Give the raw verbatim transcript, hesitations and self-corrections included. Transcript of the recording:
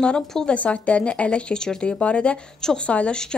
Onların pul vəsaitlərini ələ keçirdiyi barədə çoxsaylı şikayətlər.